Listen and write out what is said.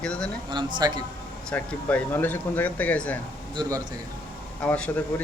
কি জানি? আমার নাম সাকিব। সাকিব ভাই, মালয়েশিয়া কোন জায়গা থেকে আইছেন? জোরবার থেকে। আমার সাথে।